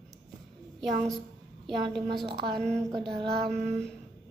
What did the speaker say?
Yang dimasukkan ke dalam.